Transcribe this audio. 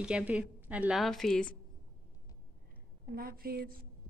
ठीक है फिर, अल्लाह हाफिज़। अल्लाह हाफिज़।